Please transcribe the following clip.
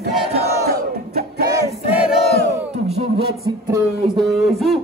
Terceiro! Juliette, 3, 2, 1.